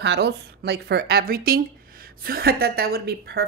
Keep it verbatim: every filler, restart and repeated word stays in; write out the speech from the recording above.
Avocados, like for everything. So I thought that would be perfect.